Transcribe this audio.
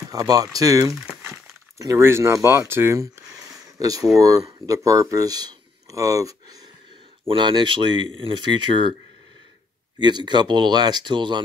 I bought two. And the reason I bought two is for the purpose of when I initially, in the future, get a couple of the last tools I